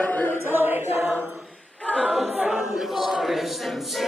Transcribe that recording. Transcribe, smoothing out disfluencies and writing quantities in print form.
Come from the forest and